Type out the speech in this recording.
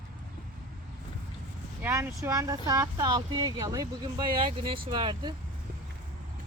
Yani şu anda saat de 6'ya geliyor. Bugün bayağı güneş vardı.